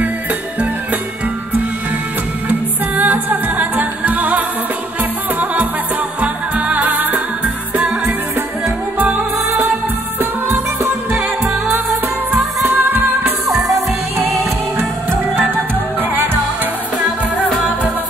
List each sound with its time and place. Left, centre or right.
3.0 s music: right
12.6 s music: right
13.6 s music: right
14.1 s music: right